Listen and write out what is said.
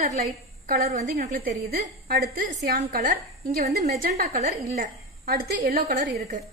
Light colour வந்து இங்க தெரியுது. அடுத்து சியான் கலர், இங்க வந்து மெஜந்தா கலர் இல்ல. அடுத்து எல்லோ கலர் இருக்கு.